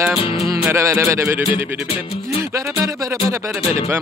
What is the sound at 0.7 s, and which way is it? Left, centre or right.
Music, right.